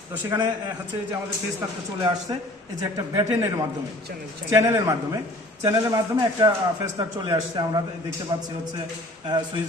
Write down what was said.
তো সেখানে হচ্ছে যে আমাদের ফেজ তারটা চলে আসছে এই যে একটা ব্যাটেনের মাধ্যমে, চ্যানেলের মাধ্যমে একটা ফেজ তার চলে আসছে। আমরা দেখতে পাচ্ছি হচ্ছে সুইচ।